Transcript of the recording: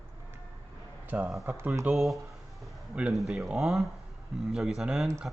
자, 각불도 올렸는데요. 여기서는 각